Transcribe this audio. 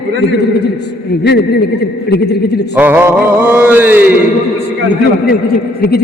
Ohoi.